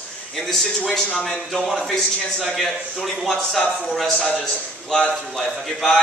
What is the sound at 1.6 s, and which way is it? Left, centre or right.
A man's voice, centre.